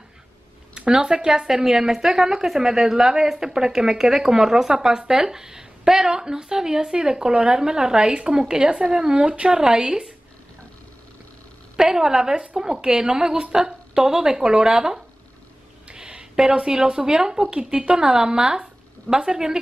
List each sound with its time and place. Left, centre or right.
0.7 s speech: centre
11.7 s speech: centre